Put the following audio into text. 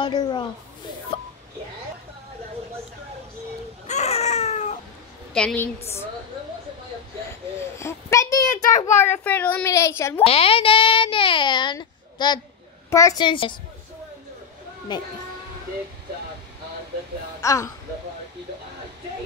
Water off. That means Bendy and Dark Water for elimination. And then the person is me. Oh.